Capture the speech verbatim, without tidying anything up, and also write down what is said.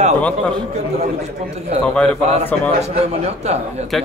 Okkur vantar, þá væri bara allt saman. Sem við eigum að njóta. Hérna.